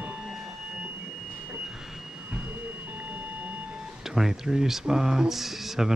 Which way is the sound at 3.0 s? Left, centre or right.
Right.